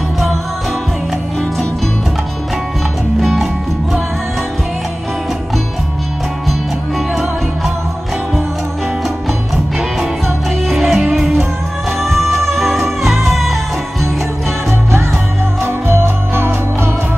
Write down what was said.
Want me to be one king, you're the only one for me. So please, baby, you got a.